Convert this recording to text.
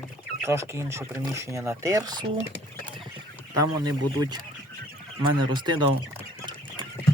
Трошки інше приміщення на тирсу. Там вони будуть у мене рости до.